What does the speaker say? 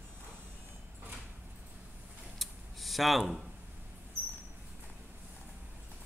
Xong.